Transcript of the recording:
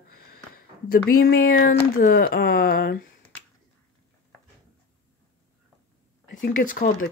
The Beeman, I think it's called the